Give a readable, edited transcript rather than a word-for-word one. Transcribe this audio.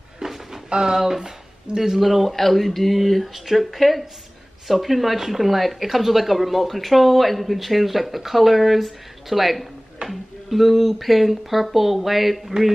Of these little LED strip kits. So pretty much you can like, it comes with like a remote control, and you can change like the colors to like blue, pink, purple, white, green.